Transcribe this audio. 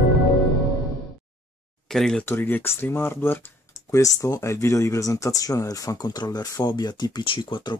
Cari lettori di Extreme Hardware, questo è il video di presentazione del fan controller Phobya TPC 4.